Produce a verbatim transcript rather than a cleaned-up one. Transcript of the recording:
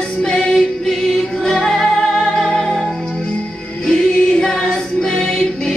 Made me glad. He has made me.